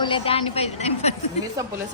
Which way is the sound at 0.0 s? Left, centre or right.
Centre.